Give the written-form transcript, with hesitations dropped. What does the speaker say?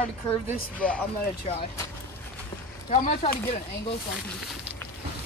Hard to curve this, but I'm gonna try. I'm gonna try to get an angle so I can just.